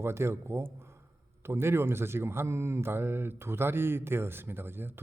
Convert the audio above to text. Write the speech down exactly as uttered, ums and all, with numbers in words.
되었고 또 내려오면서 지금 한 달, 두 달이 되었습니다. 그죠?